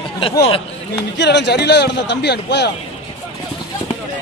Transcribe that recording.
போ, நீ நிக்கிற இடம் சரியில்லாத இடம் தான் தம்பி, அங்கிட்டு போயா.